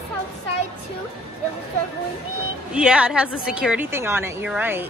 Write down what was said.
Outside too, it will start going. Yeah, it has a security thing on it. You're right.